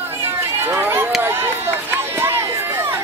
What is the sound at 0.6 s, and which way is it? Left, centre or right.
Run, right.